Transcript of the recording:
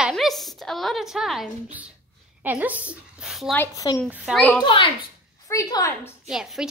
I missed a lot of times. And this flight thing fell off. Three times! Three times. Yeah, three.